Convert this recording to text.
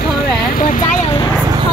我家有。